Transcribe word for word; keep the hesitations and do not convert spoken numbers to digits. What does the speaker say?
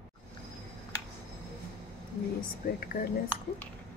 ये स्प्रेड कर लें इसको।